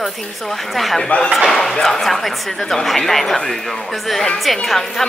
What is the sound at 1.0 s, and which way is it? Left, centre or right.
Speech, left.